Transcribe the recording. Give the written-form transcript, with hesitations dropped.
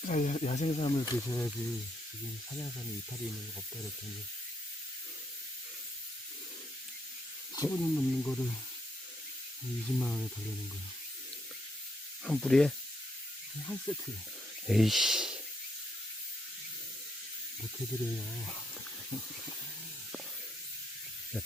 야생삼을 드셔야지 지금 산양삼이 이파리 있는 거 없다 그랬더니 15년 넘는 거를 20만 원에 달라는 거야. 한 뿌리에? 한 세트에. 에이씨. 못 해드려요.